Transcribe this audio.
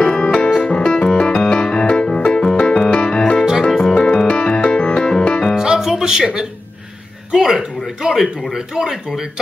What do you take me for? Some form of shepherd? Got it, got it, got it, got it, got it, got it.